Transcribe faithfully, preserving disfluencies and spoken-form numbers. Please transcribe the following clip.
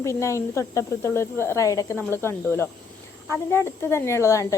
പിന്നെ അതിന്റെ തൊട്ടപ്പുറത്തുള്ളൊരു റൈഡൊക്കെ നമ്മൾ കണ്ടുല്ലോ. അതിന്റെ അടുത്ത് തന്നെയുള്ളതാണ് കേട്ടോ.